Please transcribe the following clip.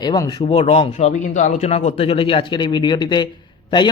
এবং শুভ রং সবই কিন্তু আলোচনা করতে চলেছি আজকের এই ভিডিওটিতে। তাই।